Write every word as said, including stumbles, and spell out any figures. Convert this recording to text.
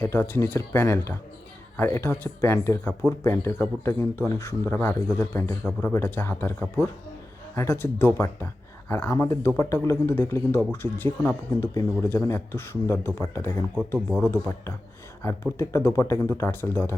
এটা হচ্ছে নিচের প্যানেলটা, আর এটা হচ্ছে প্যান্টের কাপড়। প্যান্টের কাপড়টা কিন্তু অনেক সুন্দর হবে, আড়াই গজের প্যান্টের কাপড় হবে। এটা হচ্ছে হাতার কাপড়, আর এটা হচ্ছে দোপাট্টা। আর আমাদের দোপাট্টাগুলো কিন্তু দেখলে কিন্তু অবশ্যই যে কোনো আপু কিন্তু প্রেমে পড়ে যাবেন, এত সুন্দর দোপাট্টা। দেখেন কত বড় দোপাট্টা, আর প্রত্যেকটা দোপাট্টা কিন্তু টার্সেল দেওয়া থাকে।